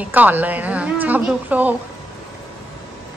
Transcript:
ก่อนเลยนะคะ ชอบลูกโลก